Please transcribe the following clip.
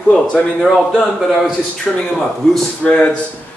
Quilts. I mean, they're all done, but I was just trimming them up, loose threads.